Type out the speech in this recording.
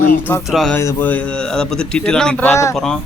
தூத்துறாங்க. அதை பற்றி டீட்டெயிலாக இன்றைக்கி பார்க்க போகிறோம்.